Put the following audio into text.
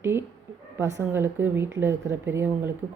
பசங்களுக்கு, வீட்டில் இருக்கிற பெரியவங்களுக்கு.